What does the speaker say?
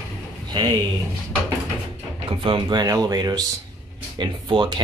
Hey, confirmed brand elevators in 4K.